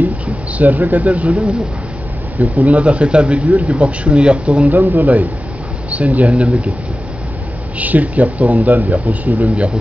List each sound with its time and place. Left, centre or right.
0.6 s speech: right
2.4 s speech: right
4.6 s speech: right
7.8 s speech: right